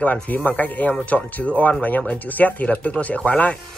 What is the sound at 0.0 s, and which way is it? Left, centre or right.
Speech, left.